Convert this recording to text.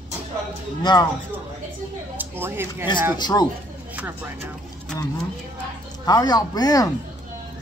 No. Well, he can't It's the truth. Shrimp right now. Mm-hmm. How y'all been?